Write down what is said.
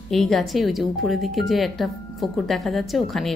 এই গাছে ওই যে উপরের দিকে যে একটা পুকুর দেখা যাচ্ছে, ওখানে।